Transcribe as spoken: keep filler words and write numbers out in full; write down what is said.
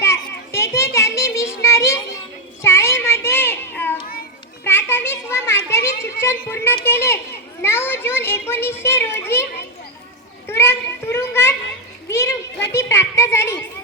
तेथे त्यांनी मिशनरी शाळेमध्ये अ, प्राथमिक व माध्यमिक शिक्षण पूर्ण केले. नऊ जून एकोणीसशे रोजी तुरंग तुरुंगात वीरगती प्राप्त झाली.